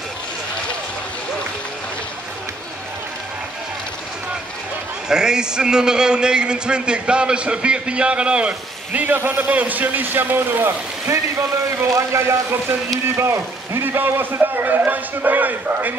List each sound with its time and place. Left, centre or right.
5.0 s a man's voice: centre
9.0 s a man's voice: right